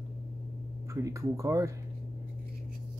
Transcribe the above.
Pretty cool card.